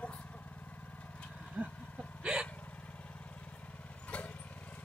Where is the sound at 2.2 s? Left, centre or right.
Centre.